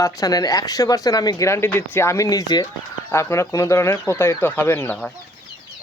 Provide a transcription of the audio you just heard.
বাচ্চা নেন, 100% আমি গ্যারান্টি দিচ্ছি, আমি নিজে, আপনারা কোনো ধরনের প্রতারিত হবেন না।